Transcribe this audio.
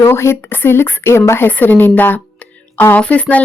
Rohit silks ಎಂಬ ಹೆಸರಿನಿಂದ. ಆಫೀಸ್ನಲ್ಲಿ.